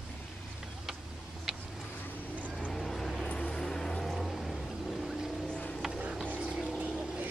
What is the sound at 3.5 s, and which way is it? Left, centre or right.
Vehicle, centre.